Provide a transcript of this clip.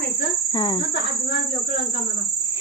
हा. नंतर हात वाजल्यावर कळंन का मला.